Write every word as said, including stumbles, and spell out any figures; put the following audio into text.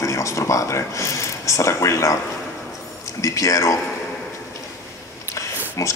Di nostro padre è stata quella di Piero.